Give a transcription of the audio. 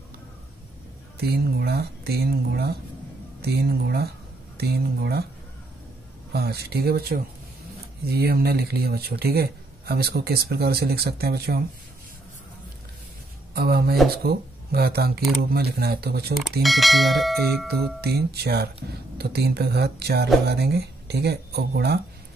3 गुणा 3 गुणा 3 गुणा 3 गुणा 5। ठीक है बच्चों, ये हमने लिख लिया बच्चों। ठीक है, अब इसको किस प्रकार से लिख सकते हैं बच्चों हम? अब हमें इसको घातांकीय रूप में लिखना है। तो बच्चों 3 कितनी बार है? 1 2 3 4, तो 3 पे घात 4 लगा देंगे। ठीक है, और गुणा।